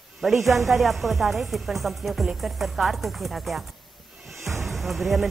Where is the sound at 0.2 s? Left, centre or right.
Centre.